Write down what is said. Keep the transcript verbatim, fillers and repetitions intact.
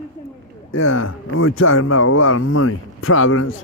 Yeah, and we're talking about a lot of money. Providence.